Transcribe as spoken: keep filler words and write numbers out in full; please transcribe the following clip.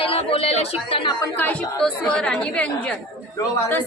बोलायला शिकताना आपण काय शिकतो? स्वर आणि व्यंजन. तर.